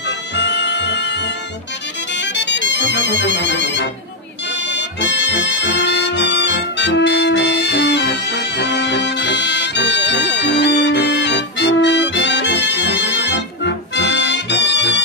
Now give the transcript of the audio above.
(no speech)